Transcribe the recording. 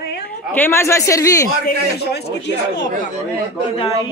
Quem mais vai servir? Tem regiões que diz mopa. E daí.